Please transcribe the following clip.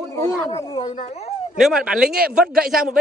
Nếu mà bản lĩnh ấy vất gậy sang một bên.